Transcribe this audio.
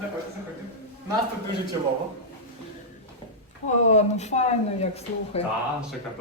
Заходьте, заходьте. Нас тут дуже чолово. О, ну файно, як, слухай. Та, шикарно.